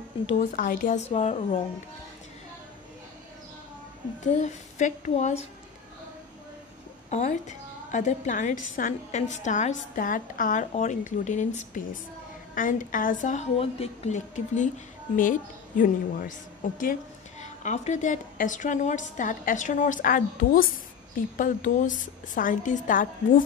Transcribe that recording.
Those ideas were wrong. The fact was Earth, other planets, sun and stars that are all included in space, and as a whole they collectively made universe. Okay. After that, astronauts are those people, those scientists that move.